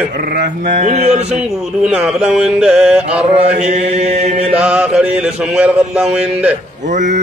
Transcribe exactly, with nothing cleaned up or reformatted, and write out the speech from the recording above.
الرحمن. Dũni yol sẽn gubdu naab la Wẽnde, Arrahim, laagr yel-sõm wɛlgd la Wẽnde. قل.